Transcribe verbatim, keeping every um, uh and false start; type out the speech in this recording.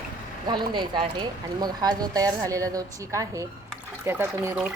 घालून द्यायचा आहे. आणि मग हा जो तयार झालेला जो चीक आहे त्याचा तुम्ही रोज.